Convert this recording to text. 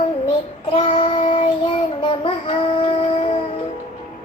मित्राय नमः.